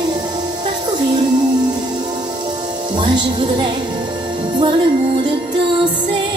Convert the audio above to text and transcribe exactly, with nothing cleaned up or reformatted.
Parcourir le monde. Moi je voudrais voir le monde danser.